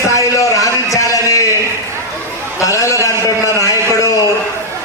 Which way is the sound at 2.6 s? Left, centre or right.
Left.